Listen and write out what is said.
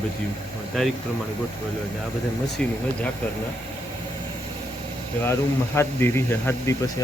બધી તારીખ પ્રમાણે ગોઠવેલું. અને આ બધા મશીનો હોય ઝાકરના. આ રૂમમાં 7 દી રહે, 7 દી પછી.